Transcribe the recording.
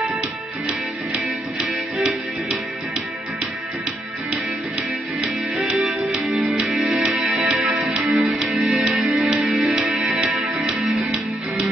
(no speech)